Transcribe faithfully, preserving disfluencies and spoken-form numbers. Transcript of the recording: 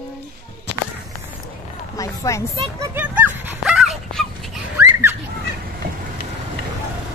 My friends.